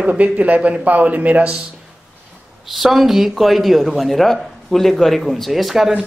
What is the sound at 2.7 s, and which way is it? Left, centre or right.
A man's voice, centre.